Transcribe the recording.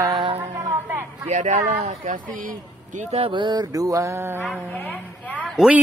Tiadalah kasih kita berdua. Ui.